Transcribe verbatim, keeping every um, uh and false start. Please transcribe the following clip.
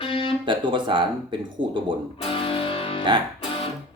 แต่ตัวประสานเป็นคู่ตัวบน นะ